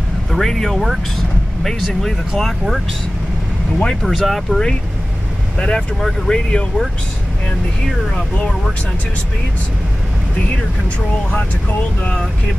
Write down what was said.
The radio works. Amazingly, the clock works. The wipers operate. That aftermarket radio works, and the heater blower works on two speeds. The heater control hot to cold cable.